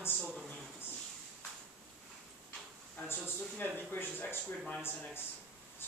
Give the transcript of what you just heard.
Still the means. And so it's looking at the equations x squared minus nx.